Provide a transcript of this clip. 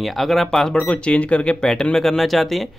अगर आप पासवर्ड को चेंज करके पैटर्न में करना चाहते हैं।